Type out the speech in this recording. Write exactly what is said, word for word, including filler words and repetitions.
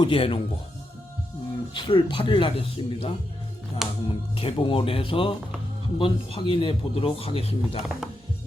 해 놓은 거 음, 칠월 팔 일 날 했습니다. 자, 그러면 개봉을 해서 한번 확인해 보도록 하겠습니다.